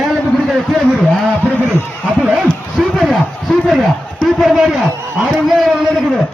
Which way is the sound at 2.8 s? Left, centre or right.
Centre.